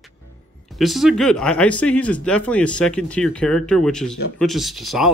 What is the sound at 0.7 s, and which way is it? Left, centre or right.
Speech, centre.